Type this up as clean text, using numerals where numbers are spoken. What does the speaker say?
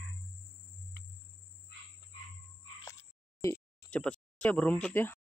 Cepat ya berumput ya.